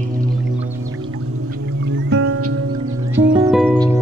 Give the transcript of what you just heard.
(no speech)